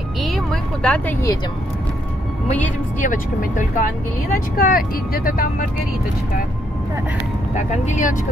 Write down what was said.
И мы куда-то едем. Мы едем с девочками, только Ангелиночка и где-то там Маргариточка. Так, Ангелиночка.